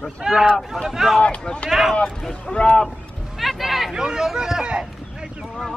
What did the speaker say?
Let's drop, let's drop, let's drop, let's drop.